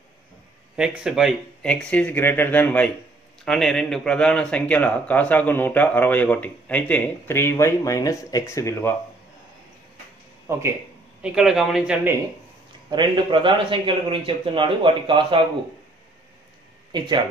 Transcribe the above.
X by X is greater than Y అనే రెండు ప్రధాన సంఖ్యల కాసాగు 161 అయితే 3y minus X విలువ. ఓకే, ఇక్కడ గమనించండి, రెండు ప్రధాన సంఖ్యల గురించి చెప్తున్నాడు, వాటి కాసాగు ఇచ్చాడు.